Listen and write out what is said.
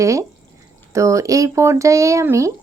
তো এই পর্যায়ে আমি